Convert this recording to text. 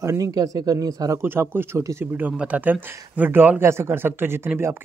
Earning कैसे करनी है, सारा कुछ आपको इस छोटी सी वीडियो में बताते हैं। विड्रॉल कैसे कर सकते हो, जितने भी आपके।